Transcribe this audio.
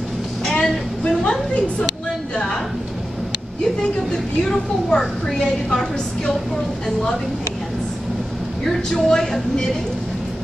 And when one thinks of Linda, you think of the beautiful work created by her skillful and loving hands. Your joy of knitting,